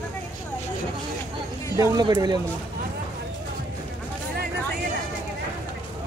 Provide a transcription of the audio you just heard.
இதே உள்ளே போய்ட்டு வெளியே வந்துடலாம்.